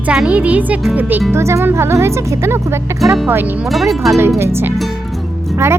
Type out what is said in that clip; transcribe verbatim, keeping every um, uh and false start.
জানিয়ে দিই যে দেখতেও যেমন ভালো হয়েছে, খেতে না খুব একটা খারাপ হয়নি, মোটামুটি ভালোই হয়েছে। আর।